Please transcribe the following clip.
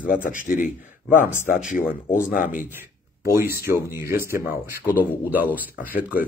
2024 vám stačí len oznámiť poisťovni, že ste mal škodovú udalosť a všetko je.